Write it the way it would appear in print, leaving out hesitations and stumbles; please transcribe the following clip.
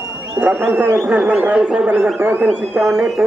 ప్రపంచం వచ్చినటువంటి రైతు సోదరులకు టోకెన్స్ ఇచ్చామండి.